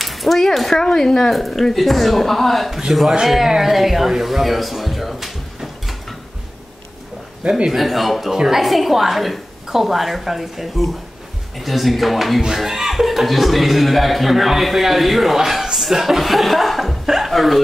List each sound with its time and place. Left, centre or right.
0.0 s a sound: centre
0.7 s speech: centre
2.9 s a woman's voice: centre
3.5 s a sound: centre
7.4 s a man's voice: right
7.7 s a woman's voice: centre
17.0 s chuckle: centre
17.3 s speech: centre